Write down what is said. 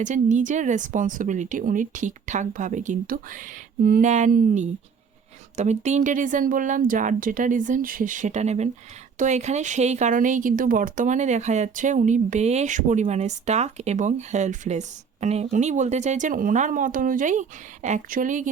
যে নিজের রেসপন্সিবিলিটি উনি ঠিকঠাকভাবে কিন্তু নেননি। তো আমি তিনটে রিজন বললাম, যার যেটা রিজন সে সেটা নেবেন। তো এখানে সেই কারণেই কিন্তু বর্তমানে দেখা যাচ্ছে উনি বেশ পরিমাণে স্টাক এবং হেল্পলেস। মানে উনি বলতে চাইছেন ওনার মত অনুযায়ী অ্যাকচুয়ালি।